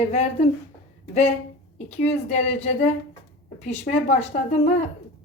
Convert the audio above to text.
Verdim ve 200 derecede pişmeye başladı mı.